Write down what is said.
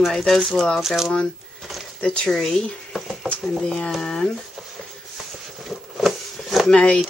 Anyway, those will all go on the tree. And then I've made